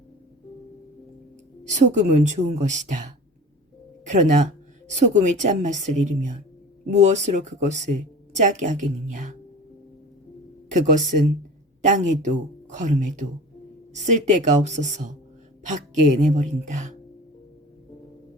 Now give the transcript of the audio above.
소금은 좋은 것이다. 그러나 소금이 짠맛을 잃으면 무엇으로 그것을 짜게 하겠느냐? 그것은 땅에도 거름에도 쓸데가 없어서 밖에 내버린다.